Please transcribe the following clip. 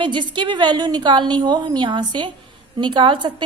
जिसकी भी वैल्यू निकालनी हो हम यहाँ से निकाल सकते।